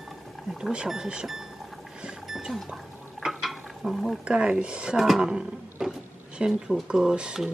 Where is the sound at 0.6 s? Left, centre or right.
Right.